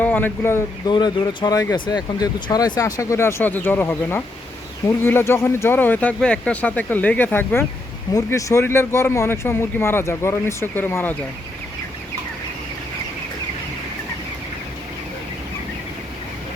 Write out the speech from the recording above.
অনেকগুলো দৌড়ে দৌড়ে ছড়াই গেছে। এখন যেহেতু ছড়াইছে, আশা করি আর সহজে জড়ো হবে না। মুরগিগুলো যখনই জড়ো হয়ে থাকবে, একটার সাথে একটা লেগে থাকবে, মুরগির শরীরের গরমে অনেক সময় মুরগি মারা যায়, গরম স্ট্রোক করে মারা যায়।